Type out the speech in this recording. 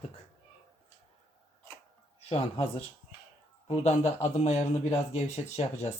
Tık. Şu an hazır. Buradan da adım ayarını biraz gevşetiş yapacağız.